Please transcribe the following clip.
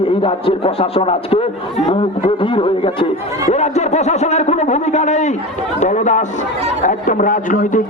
এই রাজ্যের প্রশাসন আজকে মুখ বধির হয়ে গেছে। এ রাজ্যের প্রশাসনের কোনো ভূমিকা নেই। দলদাস একদম রাজনৈতিক।